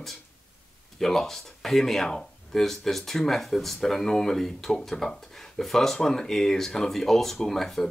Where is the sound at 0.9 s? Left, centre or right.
Centre.